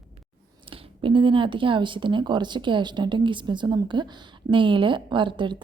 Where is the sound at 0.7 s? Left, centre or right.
Right.